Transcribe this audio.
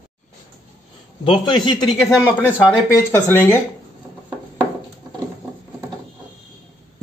दोस्तों इसी तरीके से हम अपने सारे पेच कस लेंगे।